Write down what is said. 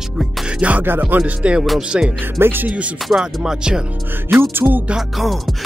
Street. Y'all gotta understand what I'm saying. Make sure you subscribe to my channel, youtube.com.